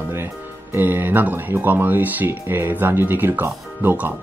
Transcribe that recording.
なんでね、なんとかね、横浜 FC、残留できるかどうか。